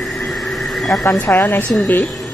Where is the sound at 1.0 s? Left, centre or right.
Left.